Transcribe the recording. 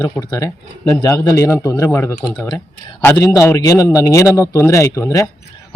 ಕೊಡ್ತಾರೆ, ನನ್ನ ಜಾಗದಲ್ಲಿ ಏನೋ ತೊಂದರೆ ಮಾಡಬೇಕು ಅಂತವ್ರೆ. ಅದರಿಂದ ಅವ್ರಿಗೇನ ನನಗೇನನ್ನೋ ತೊಂದರೆ ಆಯಿತು ಅಂದರೆ.